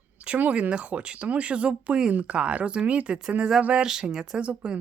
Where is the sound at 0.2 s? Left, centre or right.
Right.